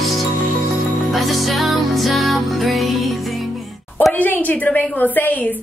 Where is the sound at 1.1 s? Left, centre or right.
Centre.